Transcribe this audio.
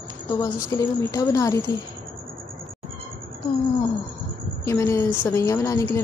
तो बस उसके लिए मैं मीठा बना रही थी। तो ये मैंने सवैयाँ बनाने के लिए।